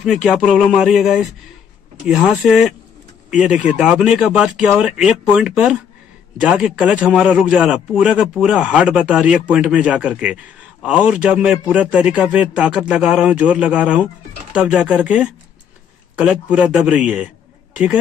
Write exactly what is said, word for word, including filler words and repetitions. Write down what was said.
इसमें क्या प्रॉब्लम आ रही है गाइस, यहाँ से ये देखिए दाबने के बाद क्या हो रहा है, एक पॉइंट पर जाके क्लच हमारा रुक जा रहा, पूरा का पूरा हार्ड बता रही है एक पॉइंट में जा करके। और जब मैं पूरा तरीका पे ताकत लगा रहा हूँ, जोर लगा रहा हूँ, तब जा करके क्लच पूरा दब रही है, ठीक है।